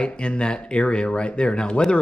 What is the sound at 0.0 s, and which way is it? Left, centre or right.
Speech, left.